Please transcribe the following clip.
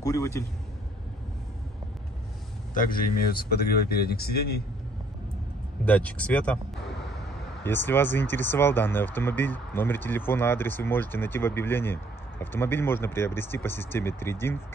Прикуриватель. Также имеются подогревы передних сидений, датчик света. Если вас заинтересовал данный автомобиль, номер телефона, адрес вы можете найти в объявлении. Автомобиль можно приобрести по системе трейд-ин.